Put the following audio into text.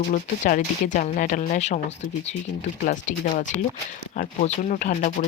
ওগুলো তো চারিদিকে জানলায় টালনায় সমস্ত কিছুই কিন্তু প্লাস্টিক দেওয়া ছিল। আর প্রচণ্ড ঠান্ডা পড়ে।